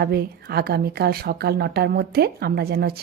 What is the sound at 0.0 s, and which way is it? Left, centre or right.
Speech, right.